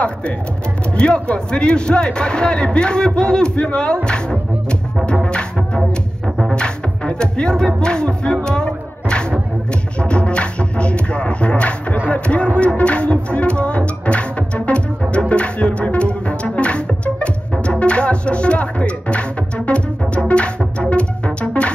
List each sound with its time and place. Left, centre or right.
0.9 s a man's voice: left
6.5 s music: centre
10.0 s a man's voice: left
14.7 s music: left